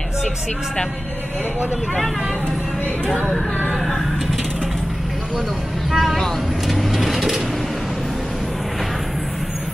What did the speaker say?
6-6 na. Ano?